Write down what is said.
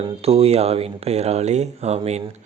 தூய ஆவியின் பெயராலே ஆமீன்.